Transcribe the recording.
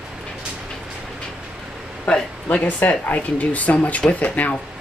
But like I said, I can do so much with it now.